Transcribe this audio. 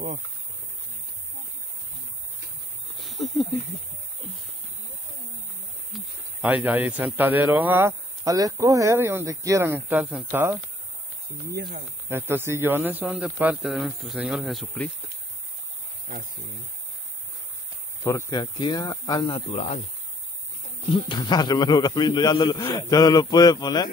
Ay, hay sentaderos al escoger y donde quieran estar sentados. Sí, hija. Estos sillones son de parte de nuestro Señor Jesucristo. Así es. Porque aquí es al natural. Agárremelo, Gabino, ya no lo puede poner.